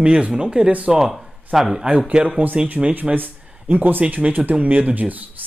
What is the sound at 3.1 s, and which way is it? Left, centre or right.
Speech, right.